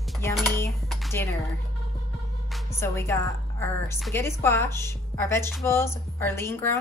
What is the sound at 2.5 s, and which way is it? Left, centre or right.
A woman's voice, centre.